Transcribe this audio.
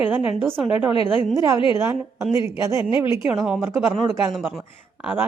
എഴുതാൻ 2 ദിവസം ഉണ്ടായിട്ട് അവൾ എഴുതാൻ ഇന്ന് രാവിലെ എഴുതാൻ വന്നിരിക്കുക. അത് എന്നെ വിളിക്കുകയാണ് ഹോംവർക്ക് പറഞ്ഞു കൊടുക്കാനെന്നും പറഞ്ഞു. അത്.